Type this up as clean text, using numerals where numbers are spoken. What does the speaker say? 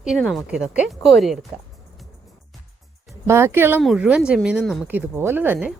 ഇനി നമുക്കിതൊക്കെ കോരിയെടുക്കാം. ബാക്കിയുള്ള മുഴുവൻ ചെമ്മീനും നമുക്കിതുപോലെ തന്നെ